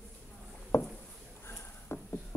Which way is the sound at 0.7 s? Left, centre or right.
Left.